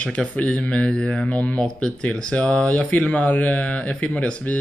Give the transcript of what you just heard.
Försöka få i mig någon matbit till. Så jag filmar det. Så vi